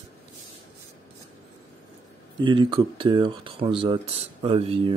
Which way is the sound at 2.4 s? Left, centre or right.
Centre.